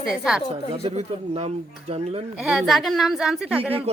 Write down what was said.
Sir. আচ্ছা, যাদের ভিতর নাম জানলেন? হ্যাঁ, যাদের নাম জানছি তাদের।